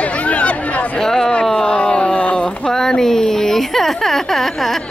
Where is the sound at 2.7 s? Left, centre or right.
Centre.